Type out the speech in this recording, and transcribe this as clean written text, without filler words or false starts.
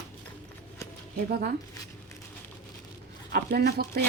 हे बघा, आपल्याला फक्त.